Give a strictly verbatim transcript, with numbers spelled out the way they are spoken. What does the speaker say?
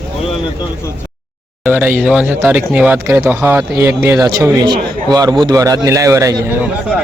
હરાજી જોવાની છે. તારીખની વાત કરીએ તો સાત એક બે હજાર છવ્વીસ, વાર બુધવાર. આજની લાઈવ હરાજી.